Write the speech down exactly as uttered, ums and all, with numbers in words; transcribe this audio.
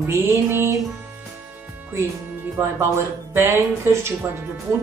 Bambini, quindi poi power bank cinquantadue punti.